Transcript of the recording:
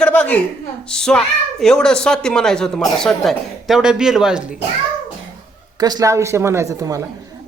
इकडे बघ, एवढं स्वाती म्हणायचं होतं मला, स्वतः तेवढ्या बेल वाजली. कसलं आयुष्य म्हणायचं तुम्हाला?